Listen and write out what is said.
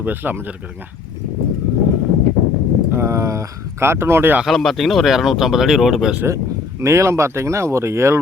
பேஸில் அமைஞ்சிருக்குதுங்க. காட்டினுடைய அகலம் பார்த்திங்கன்னா ஒரு 250 அடி ரோடு பேஸு. நீளம் பார்த்திங்கன்னா ஒரு